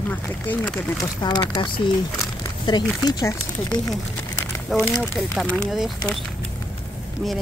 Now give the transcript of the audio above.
Más pequeño que me costaba casi 3 y fichas, les dije. Lo único que el tamaño de estos, miren.